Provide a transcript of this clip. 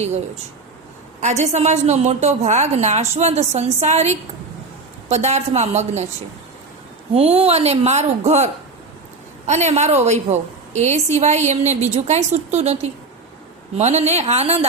ગયો છે. આજે સમાજનો મોટો ભાગ નાશવંત સંસારિક પદાર્થમાં મગ્ન છે. હું અને મારું ઘર અને મારો વૈભવ, એ સિવાય એમને બીજું કાંઈ સૂઝતું નથી. મનને આનંદ.